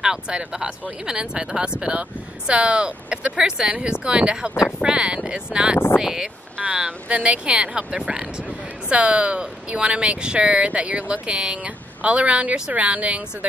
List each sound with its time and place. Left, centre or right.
0.0 s speech: centre